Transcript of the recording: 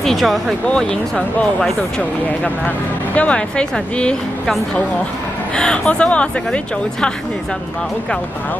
至再去嗰個影相嗰個位度做嘢咁樣，因為非常之咁肚餓。我想話食嗰啲早餐其實唔係好夠飽。